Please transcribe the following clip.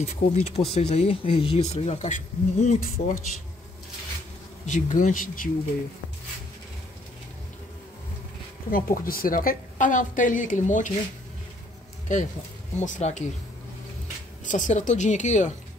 E ficou o vídeo pra vocês aí, registro aí, uma caixa muito forte, gigante de uva aí. Vou pegar um pouco de cera. Ah, não, tem ali aquele monte, né? Ok, vou mostrar aqui. Essa cera todinha aqui, ó.